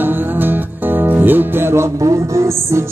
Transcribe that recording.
Eu quero amor desse.